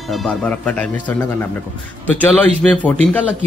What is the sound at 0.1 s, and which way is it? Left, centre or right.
Speech, centre.